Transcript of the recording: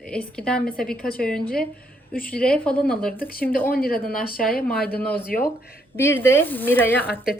Eskiden mesela birkaç ay önce 3 liraya falan alırdık. Şimdi 10 liradan aşağıya maydanoz yok. Bir de Mira'ya atlet.